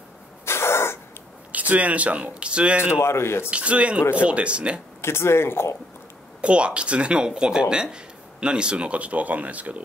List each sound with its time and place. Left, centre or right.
0.5 s cough: left
1.5 s speech: right
2.9 s speech: left
3.4 s speech: right
5.0 s speech: left
6.4 s speech: centre